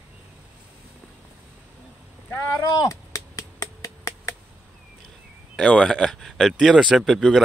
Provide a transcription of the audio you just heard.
Caro! Oh, il tiro è sempre più grande.